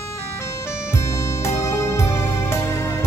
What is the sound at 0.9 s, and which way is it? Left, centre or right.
Music, left.